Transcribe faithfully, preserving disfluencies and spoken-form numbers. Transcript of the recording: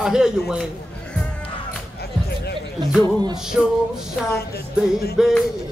I hear you, Wayne. You're a sure shot, baby.